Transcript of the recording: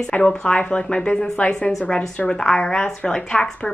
I had to apply for like my business license or register with the IRS for like tax purposes.